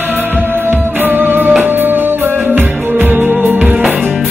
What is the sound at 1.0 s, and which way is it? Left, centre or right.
Music, right.